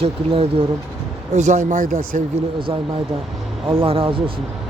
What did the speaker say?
Teşekkürler ediyorum. Özay Mayda, sevgili Özay Mayda. Allah razı olsun.